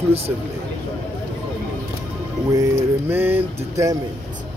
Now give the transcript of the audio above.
Inclusively. We remain determined.